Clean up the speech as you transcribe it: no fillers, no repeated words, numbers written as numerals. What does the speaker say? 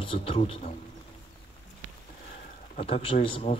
Bardzo trudną. A także jest mowa.